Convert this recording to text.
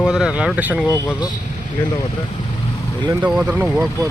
ಹೋದರೆ ರೈಲ್ವೆ ಸ್ಟೇಷನ್ಗೆ ಹೋಗ್ಬೋದು. ಇಲ್ಲಿಂದ ಹೋದರೆ, ಇಲ್ಲಿಂದ ಹೋದ್ರೂ ಹೋಗ್ಬೋದು.